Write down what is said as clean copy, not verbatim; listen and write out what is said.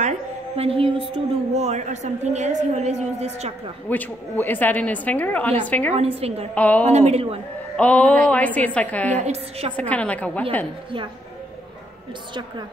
When he used to do war or something else, he always used this chakra. Which is that in his finger? On his finger? On his finger. Oh. On the middle one. Oh, I see. It's like a, yeah, it's chakra. It's kind of like a weapon. Yeah, yeah. It's chakra.